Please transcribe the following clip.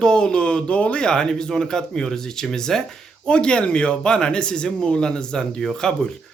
Doğulu, Doğulu ya hani biz onu katmıyoruz içimize. O gelmiyor, bana ne sizin Muğla'nızdan diyor, kabul.